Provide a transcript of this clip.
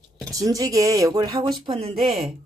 진즉에 이걸 하고 싶었는데.